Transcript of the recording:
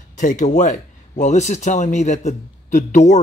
Take away. Well, this is telling me that the door